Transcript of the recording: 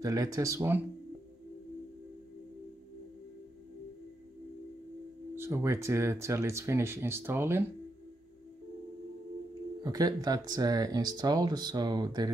The latest one. So wait till it's finished installing. Okay, that's installed. So there